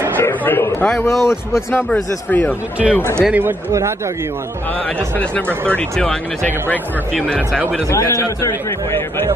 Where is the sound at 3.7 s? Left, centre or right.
Right.